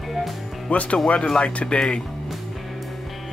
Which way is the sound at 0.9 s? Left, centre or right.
Left.